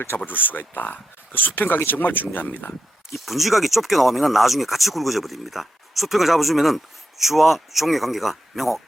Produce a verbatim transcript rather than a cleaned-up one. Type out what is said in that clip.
잡아줄 수가 있다. 그 수평각이 정말 중요합니다. 이 분지각이 좁게 나오면 나중에 같이 굵어져 버립니다. 수평을 잡아주면은 주와 종의 관계가 명확.